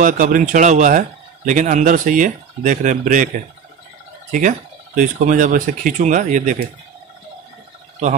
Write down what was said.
Covering चढ़ा हुआ है, लेकिन अंदर से ये देख रहे हैं ब्रेक है, ठीक है। तो इसको मैं जब ऐसे खींचूंगा, ये देखें तो।